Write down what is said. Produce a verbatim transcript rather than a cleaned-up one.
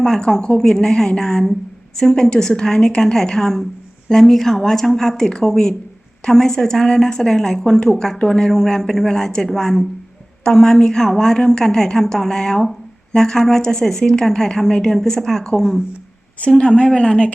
บาดของโควิดในไหหนาน ซึ่งเป็นจุดสุดท้ายในการถ่ายทำ และมีข่าวว่าช่างภาพติดโควิดทำให้เซียวจ้านและนักแสดงหลายคนถูกกักตัวในโรงแรมเป็นเวลา เจ็ด วัน ต่อมามีข่าวว่าเริ่มการถ่ายทำต่อแล้ว และคาดว่าจะเสร็จสิ้นการถ่ายทำในเดือนพฤษภาคม ซึ่งทำให้เวลาใน